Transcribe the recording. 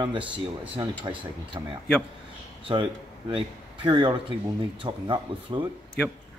The seal, it's the only place they can come out. Yep. So they periodically will need topping up with fluid. Yep.